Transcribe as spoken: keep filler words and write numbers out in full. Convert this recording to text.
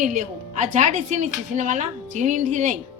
લેવું. આ જાડી છીણી છે છીણવાના, ઝીણીથી નહીં.